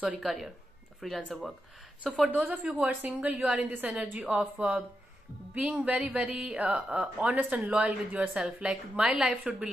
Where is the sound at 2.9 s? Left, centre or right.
Right.